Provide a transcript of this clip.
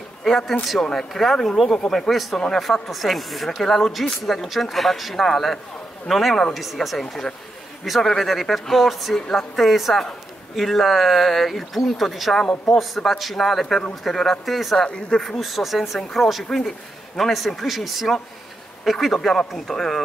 E attenzione, creare un luogo come questo non è affatto semplice, perché la logistica di un centro vaccinale non è una logistica semplice. Bisogna prevedere i percorsi, l'attesa, il punto, diciamo, post vaccinale per l'ulteriore attesa, il deflusso senza incroci, quindi non è semplicissimo. E qui dobbiamo appunto